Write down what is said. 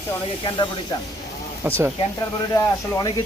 অনেকে ক্যান্টারবরি চান। আচ্ছা, ক্যান্টারবরিটা আসলে অনেকে।